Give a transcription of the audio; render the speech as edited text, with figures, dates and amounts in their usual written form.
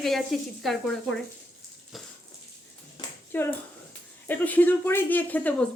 যাচ্ছে চিৎকার করে করে। চলো একটু সিঁদুর পরেই দিয়ে খেতে বসবো।